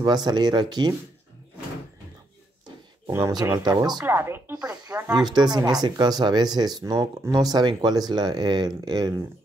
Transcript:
Va a salir aquí. Pongamos en altavoz. Y ustedes en ese caso a veces no saben cuál es el